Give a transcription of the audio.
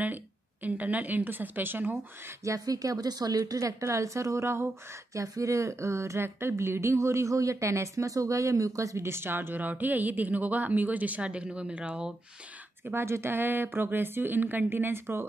Internal इंटुससेप्शन हो, या फिर क्या बोलते हैं solitary rectal ulcer हो रहा हो, या फिर रेक्टल ब्लीडिंग हो रही हो, या टेनेस्मस हो गया, या म्यूकस भी डिस्चार्ज हो रहा हो, ठीक है, ये देखने को होगा, म्यूकस डिस्चार्ज देखने को मिल रहा हो। उसके बाद जो होता है प्रोग्रेसिव इनकंटिनेंस।